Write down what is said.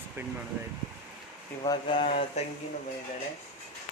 Spend ಮಾಡೋದಾಯಿತು. ಇವಾಗ ತಂಗಿನೂ ಬಂದಿದ್ದಾಳೆ.